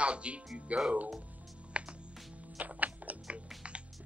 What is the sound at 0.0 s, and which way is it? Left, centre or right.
Speech, right.